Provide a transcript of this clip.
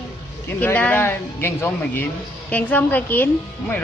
กินอะไรก็ได้แกงส้มมากิน แกงส้มก็กิน ไม่